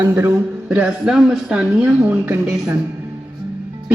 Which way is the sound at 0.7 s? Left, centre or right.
Centre.